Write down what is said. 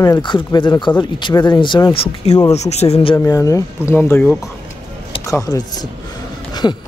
Yani 40 bedene kadar 2 beden insem yani çok iyi olur. Çok sevineceğim yani. Bundan da yok. Kahretsin.